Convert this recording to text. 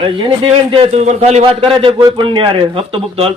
જેની દેવી દે, તું મને ખાલી વાત કરે છે કોઈ પણ ની હારે હપ્તો બપ્તો.